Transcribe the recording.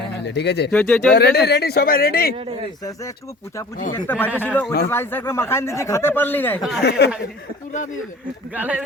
ঠিক আছে, ready ready সবাই রেডি। শেষে একটু পুচাপুচি একটা বাজে ছিল, ওটা রাইস একটা মাখান দিয়েছি, খেতে পারলি না।